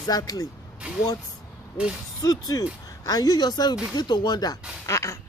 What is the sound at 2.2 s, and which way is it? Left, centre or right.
A man's voice, left.